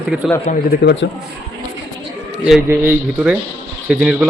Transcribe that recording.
থেকে চলে আসলাম, এই যে দেখতে পাচ্ছ, এই যে এই ভিতরে সেই জিনিসগুলো।